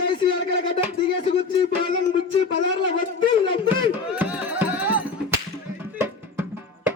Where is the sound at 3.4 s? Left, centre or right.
Centre.